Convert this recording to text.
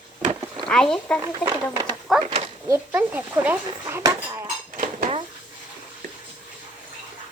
아인슈타인 스티커도 붙였고 예쁜 데코를 해봤어요.